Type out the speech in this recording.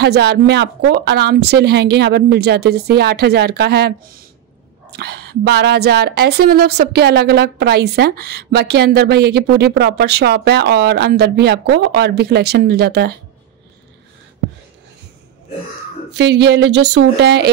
1000 में आपको आराम से लहंगे यहाँ पर मिल जाते हैं। जैसे ये 8000 का है, 12,000, ऐसे मतलब सबके अलग अलग प्राइस हैं। बाकी अंदर भैया की पूरी प्रॉपर शॉप है और अंदर भी आपको और भी कलेक्शन मिल जाता है। फिर ये जो सूट है।